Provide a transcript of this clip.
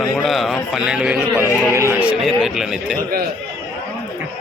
కూడా 12,000, 13,000 నడిచినాయి రేట్లు అయితే.